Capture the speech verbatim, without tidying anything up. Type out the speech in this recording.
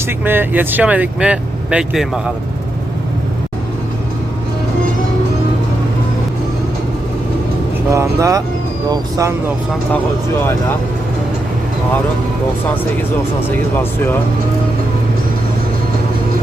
Yetiştik mi, yetişemedik mi? Bekleyin bakalım. Şu anda doksan doksan tak ötüyor hala. Harun doksan sekiz doksan sekiz basıyor.